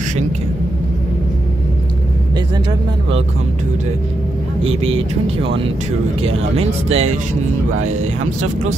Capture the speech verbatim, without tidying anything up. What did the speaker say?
Schenke. Ladies and gentlemen, welcome to the E B twenty-one to Gera Main Station via Hermsdorf.